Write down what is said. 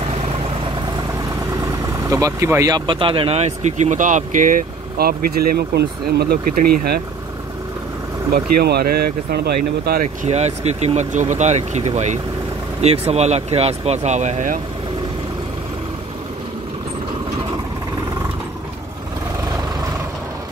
तो बाकी भाई आप बता देना इसकी कीमत आपके ज़िले में कौन मतलब कितनी है। बाकी हमारे किसान भाई ने बता रखी है इसकी कीमत जो बता रखी थी भाई 1.25 लाख के आसपास आवा है।